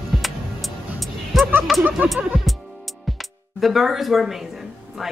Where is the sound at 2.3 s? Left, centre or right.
Centre.